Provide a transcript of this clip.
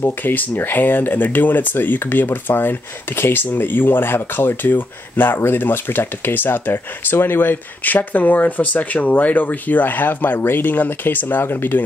Case in your hand, and they're doing it so that you can be able to find the casing that you want to have a color to, not really the most protective case out there. So anyway, check the more info section right over here. I have my rating on the case. I'm now going to be doing